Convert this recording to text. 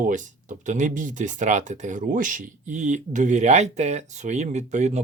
Ось, тобто не бійтесь тратити гроші і довіряйте своїм, відповідно,